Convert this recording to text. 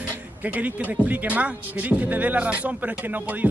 ¿Qué queréis que te explique más? Queréis que te dé la razón, pero es que no podéis.